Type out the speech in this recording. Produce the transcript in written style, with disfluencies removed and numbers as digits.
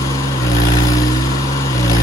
(no speech)